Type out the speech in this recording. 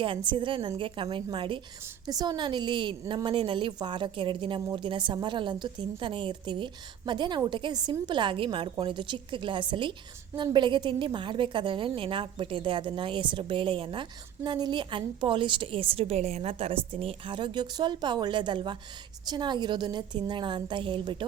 ಅನಿಸಿದರೆ ನನಗೆ ಕಮೆಂಟ್ ಮಾಡಿ. ಸೊ ನಾನಿಲ್ಲಿ ನಮ್ಮ ಮನೆಯಲ್ಲಿ ವಾರಕ್ಕೆ 2 ದಿನ 3 ದಿನ ಸಮ್ಮರಲ್ಲಂತೂ ತಿಂತಾನೇ ಇರ್ತೀವಿ. ಮಧ್ಯಾಹ್ನ ಊಟಕ್ಕೆ ಸಿಂಪಲಾಗಿ ಮಾಡ್ಕೊಂಡಿದ್ದು ಚಿಕ್ಕ ಗ್ಲಾಸಲ್ಲಿ. ನಾನು ಬೆಳಗ್ಗೆ ತಿಂಡಿ ಮಾಡಬೇಕಾದ್ರೆ ನೆನೆ ಹಾಕ್ಬಿಟ್ಟಿದ್ದೆ ಅದನ್ನು, ಹೆಸರು ಬೇಳೆಯನ್ನು. ನಾನಿಲ್ಲಿ ಅನ್ಪಾಲಿಶ್ಡ್ ಹೆಸರು ಬೇಳೆಯನ್ನು ತರಿಸ್ತೀನಿ, ಆರೋಗ್ಯಕ್ಕೆ ಸ್ವಲ್ಪ ಒಳ್ಳೆಯದಲ್ವ, ಚೆನ್ನಾಗಿರೋದನ್ನೇ ತಿನ್ನೋಣ ಅಂತ ಹೇಳಿಬಿಟ್ಟು.